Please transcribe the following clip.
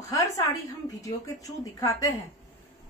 हर साड़ी हम वीडियो के थ्रू दिखाते हैं।